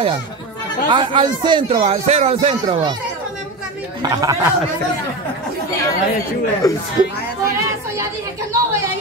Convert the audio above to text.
Al centro va, al cero al centro va. Por eso ya dije que no voy a ir.